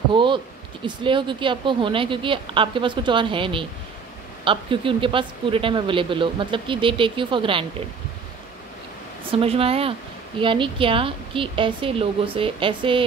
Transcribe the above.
हो इसलिए हो क्योंकि आपको होना है, क्योंकि आपके पास कुछ और है नहीं, आप क्योंकि उनके पास पूरे टाइम अवेलेबल हो, मतलब कि they take you for granted. समझ में आया? यानी क्या कि ऐसे लोगों से, ऐसे।